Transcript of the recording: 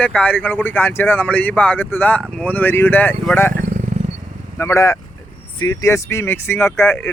കാര്യങ്ങൾ കൂടി കാണിച്ചു തരാം. നമ്മൾ ഈ ഭാഗത്ത് ഇതാ 3 വരിയുടെ ഇവിടെ നമ്മുടെ CTSP mixing ഒക്കെ.